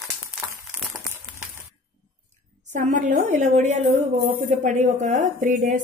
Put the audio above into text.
సమ్మర్లో ఇలా వడియాలు ఓపిక పడి ఒక 3 డేస్.